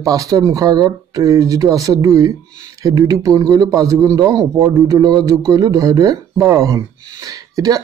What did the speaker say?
5টোৱে মুখৰ আগত এই যিটো আছে 2, সেই 2টোক পূৰণ কৰিলোঁ, 5 দুগুণ 10, ওপৰৰ 2টোৰ লগত যোগ কৰিলোঁ, 10 2 12 হ'ল। এতিয়া।